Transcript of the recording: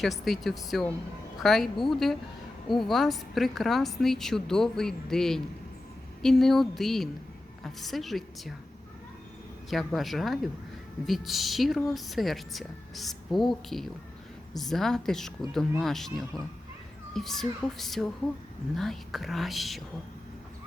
Щастить у всьому. Хай буде у вас прекрасний чудовий день. І не один, а все життя. Я бажаю від щирого серця спокою, затишку домашнього і всього-всього найкращого.